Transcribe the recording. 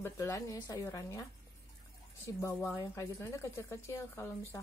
Kebetulan ya sayurannya si bawang yang kayak gitu nanti kecil-kecil. Kalau misalkan